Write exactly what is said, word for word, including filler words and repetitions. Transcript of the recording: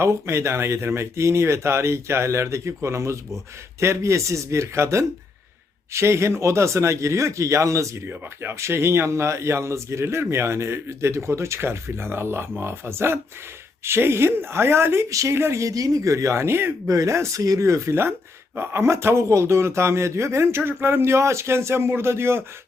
Tavuk meydana getirmek. Dini ve tarihi hikayelerdeki konumuz bu. Terbiyesiz bir kadın şeyhin odasına giriyor ki yalnız giriyor bak ya. Şeyhin yanına yalnız girilir mi yani? Dedikodu çıkar filan, Allah muhafaza. Şeyhin hayali bir şeyler yediğini görüyor, hani böyle sıyırıyor filan. Ama tavuk olduğunu tahmin ediyor. Benim çocuklarım diyor açken sen burada diyor.